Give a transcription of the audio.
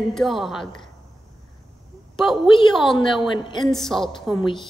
Dog. But we all know an insult when we